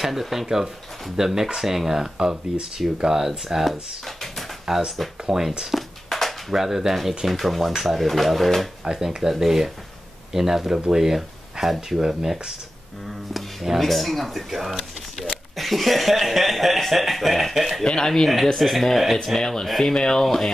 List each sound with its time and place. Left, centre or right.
0.0 s speech: centre
6.0 s a sound: centre
6.5 s speech: centre
8.8 s speech: centre
17.8 s speech: centre
18.6 s speech: centre
19.4 s speech: centre